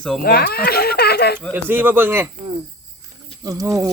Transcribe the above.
สมบ่ FC มาเบิ่งนี่ โอ้โห